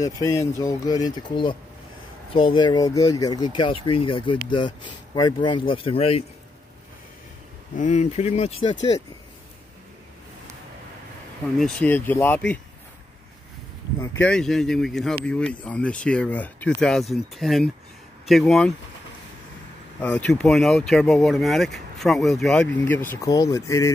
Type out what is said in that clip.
The fans all good, intercooler, it's all there, all good. You got a good cowl screen, you got a good wiper on left and right. And pretty much that's it on this here jalopy. Okay, is there anything we can help you with on this here 2010 Tiguan 2.0 turbo automatic front wheel drive? You can give us a call at 888.